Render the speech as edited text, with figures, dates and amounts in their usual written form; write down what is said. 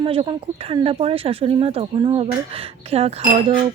যখন খুব ঠান্ডা পড়ে শাশুড়ি মা তখনও আবার খাওয়া দাওয়া।